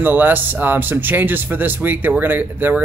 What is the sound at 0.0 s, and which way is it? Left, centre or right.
Speech, right.